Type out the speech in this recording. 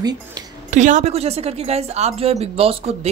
तो यहाँ पे कुछ ऐसे करके गाइज आप जो है बिग बॉस को देख।